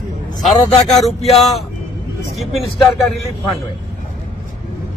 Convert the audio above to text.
शारदा का रुपया chief minister का रिलीफ फंड में।